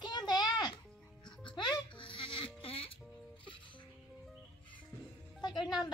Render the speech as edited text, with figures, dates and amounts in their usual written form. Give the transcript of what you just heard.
ខ្ញុំទេហ៎តិចឲ្យនៅ។